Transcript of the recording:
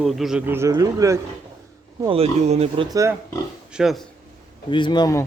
Дуже-дуже люблять. Ну, але діло не про це. Зараз візьмемо.